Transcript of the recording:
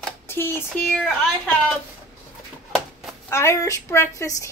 Teas here. I have Irish breakfast.